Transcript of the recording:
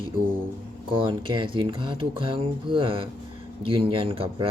PO ก่อนแกะสินค้าทุกครั้งเพื่อยืนยันกับ